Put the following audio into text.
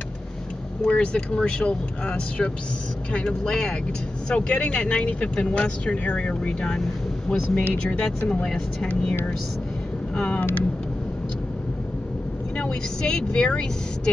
Whereas the commercial strips kind of lagged. So getting that 95th and Western area redone was major. That's in the last 10 years. You know, we've stayed very stable.